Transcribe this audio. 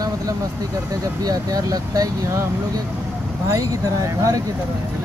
मतलब मस्ती करते हैं जब भी आते हैं यार, लगता है कि हाँ हम लोग एक भाई की तरह है, घर की तरह है।